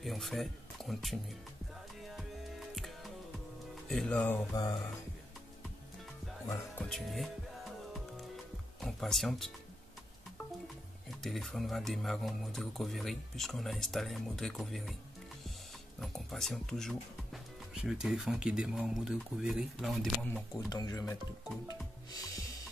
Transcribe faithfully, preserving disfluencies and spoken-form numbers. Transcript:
Et on fait continuer. Et là, on va voilà, continuer. On patiente. Le téléphone va démarrer en mode recovery puisqu'on a installé un mode recovery. Donc on patiente toujours sur le téléphone qui démarre en mode recovery. Là, on demande mon code, donc je vais mettre le code.